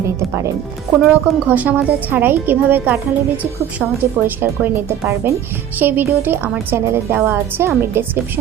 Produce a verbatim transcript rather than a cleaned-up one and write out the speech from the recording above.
নিতে পারেন। কোনো রকম ঘষা মাজা ছাড়াই কিভাবে কাঁঠালের বিচি খুব সহজে পরিষ্কার করে নিতে পারবেন, সেই ভিডিওটি আমার চ্যানেলে দেওয়া আছে। আমি ডেসক্রিপশন।